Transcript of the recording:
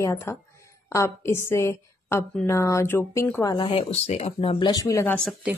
गया था। आप इससे अपना जो पिंक वाला है उससे अपना ब्लश भी लगा सकते।